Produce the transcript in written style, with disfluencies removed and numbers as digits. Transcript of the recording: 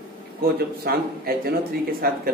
को जब सांद्र HNO3 के साथ।